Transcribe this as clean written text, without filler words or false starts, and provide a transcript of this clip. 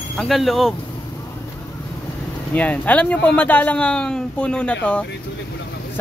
Hanggang loob. Yan. Alam nyo po, madalang ang puno na to.